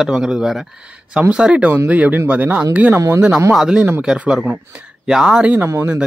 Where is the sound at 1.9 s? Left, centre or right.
Right.